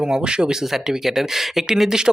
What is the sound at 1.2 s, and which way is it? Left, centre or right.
Speech, centre.